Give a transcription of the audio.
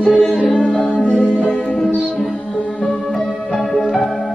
Radhe Shyam.